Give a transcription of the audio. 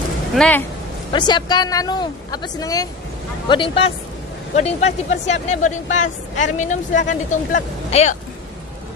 Nah, persiapkan anu, apa senenge? Boarding pass. Boarding pass dipersiapne, boarding pass. Air minum silahkan ditumplek. Ayo.